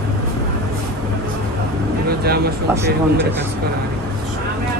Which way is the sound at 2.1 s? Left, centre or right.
Right.